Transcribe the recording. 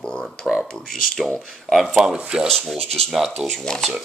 and proper. Just don't. I'm fine with decimals, just not those ones that